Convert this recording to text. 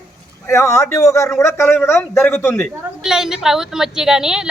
RDO గారిని కూడా కలవడం జరుగుతుంది. అయింది ప్రభుత్వం వచ్చి కానీ.